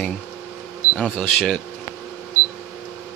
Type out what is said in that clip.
I don't feel shit.